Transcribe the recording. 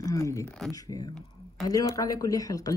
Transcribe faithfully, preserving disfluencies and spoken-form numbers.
هاي ليك واش فيها هذه الورقة. على كل حال.